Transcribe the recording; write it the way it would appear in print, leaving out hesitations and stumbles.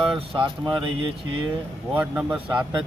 7માં રહીએ છીએ. Ward number 7 જ.